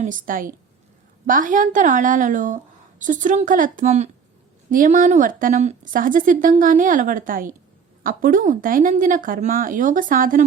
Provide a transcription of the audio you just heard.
ఇస్తాయి. బాహ్యాంతరాళాలలో సుశృంఖలత్వం, నియమానువర్తనం సహజ సిద్ధంగానే అలవడతాయి. అప్పుడు దైనందిన కర్మ, యోగ సాధన.